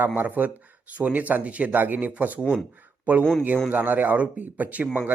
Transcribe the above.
मार्फत सोने चांदीचे दागिने फसवून पळवून घेऊन जाणारे आरोपी पश्चिम बंगाल.